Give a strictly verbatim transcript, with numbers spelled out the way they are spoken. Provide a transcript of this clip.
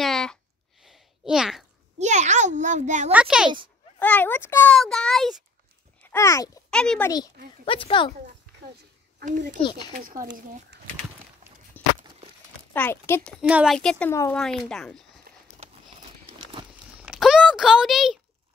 Uh, yeah. Yeah, I love that. Let's Okay. All right, let's go, guys. All right, everybody, let's go. I'm gonna kiss it because Cody's good. All right, get no, right, get them all lying down. Come on, Cody.